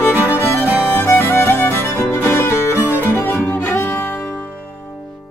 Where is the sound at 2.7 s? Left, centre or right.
Right.